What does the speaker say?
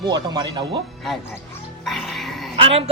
હું ઓટો મારીને આવું હો. હા હા. આરામ.